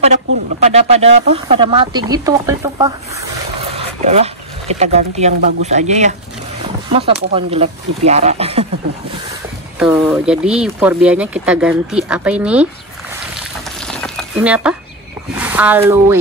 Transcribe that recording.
Pada mati gitu waktu itu, Pak. Udahlah, kita ganti yang bagus aja ya. Masa pohon jelek dipiara. Tuh, jadi euphorbianya kita ganti apa ini? Ini apa? Aloe.